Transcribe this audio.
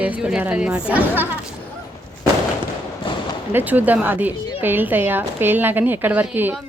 చేస్తున్నారనమాట. అంటే చూద్దాం అది పేలుతాయా, పేలినా కానీ ఎక్కడి వరకు.